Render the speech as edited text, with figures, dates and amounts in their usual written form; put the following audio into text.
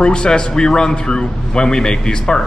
Process we run through when we make these parts.